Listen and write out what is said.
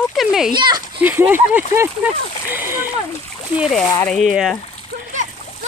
Poking me. Yeah. Get out of here.